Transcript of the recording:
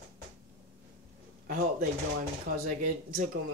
I hope they join because like it took them.